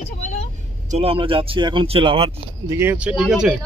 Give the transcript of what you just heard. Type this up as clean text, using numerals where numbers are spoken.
চলো আমরা যাচ্ছি এখন হচ্ছে লাভার দিকে হচ্ছে, ঠিক আছে।